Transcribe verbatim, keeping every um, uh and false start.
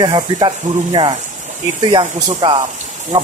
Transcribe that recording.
Habitat burungnya itu yang kusuka.